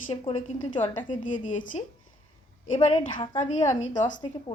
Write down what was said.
হিসেব করে কিন্তু জলটাকে দিয়ে দিয়েছি। এবারে ঢাকা দিয়ে আমি 10 থেকে